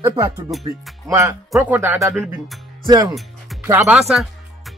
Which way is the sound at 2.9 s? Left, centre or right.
Centre.